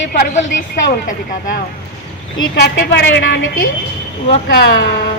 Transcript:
పరుగులు తీస్తూ ఉంటుంది కదా. ఈ కట్టి పడేయడానికి ఒక